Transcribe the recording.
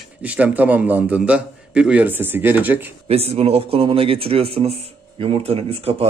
İşlem tamamlandığında bir uyarı sesi gelecek ve siz bunu off konumuna getiriyorsunuz. Yumurtanın üst kapağı